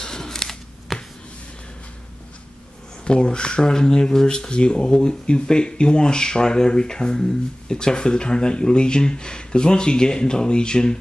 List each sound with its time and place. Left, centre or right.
0.0 s a sound: centre
0.9 s finger snapping: centre
3.1 s speech: left